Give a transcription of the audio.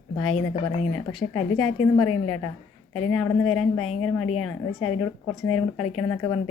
Bye എന്നൊക്കെ പറഞ്ഞിങ്ങനെ. പക്ഷേ കല്ലു ചാറ്റിയൊന്നും പറയുന്നില്ല കേട്ടോ. കല്ലിന് അവിടെ നിന്ന് വരാൻ ഭയങ്കര മടിയാണ്. എന്ന് വെച്ചാൽ അതിന്റെ കൂടെ കുറച്ച് നേരം കൂടെ കളിക്കണം എന്നൊക്കെ പറഞ്ഞിട്ട്.